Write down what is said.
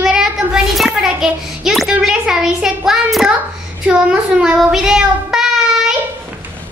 La campanita para que YouTube les avise cuando subamos un nuevo video. Bye.